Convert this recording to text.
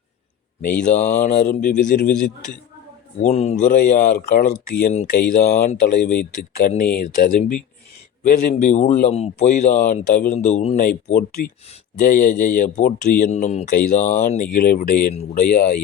மெய்தான் அரும்பி விதிர் விதித்து உன் விரையார் கழற்கு என் கைதான் தலை வைத்து கண்ணீர் ததும்பி வெதும்பி உள்ளம் பொய்தான் தவிர்ந்து உன்னை போற்றி ஜெய ஜெய போற்றி என்னும் கைதான் நெகிழவிடேன் உடையாய்.